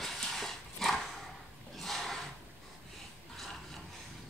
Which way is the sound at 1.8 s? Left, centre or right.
Centre.